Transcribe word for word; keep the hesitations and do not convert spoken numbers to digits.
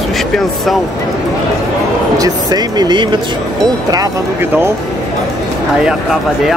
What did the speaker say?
Suspensão de cem milímetros com trava no guidão. Aí a trava dela.